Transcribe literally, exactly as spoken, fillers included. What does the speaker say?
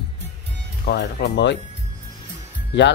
Con này rất là mới. Giá.